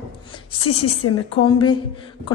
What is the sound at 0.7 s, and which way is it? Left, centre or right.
Speech, left.